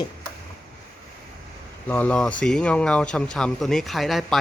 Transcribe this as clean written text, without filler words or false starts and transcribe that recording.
หล่อๆสีเงาเงาช่ำๆตัวนี้ใครได้ไป